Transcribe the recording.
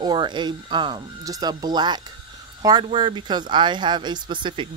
or a just a black hardware, because I have a specific